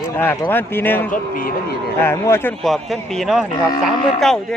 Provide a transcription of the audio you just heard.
ประมาณปีหนึ่ง ต้นปีพอดีเนี่ย งัวชนขวบชนปีเนาะนี่ครับ39เด้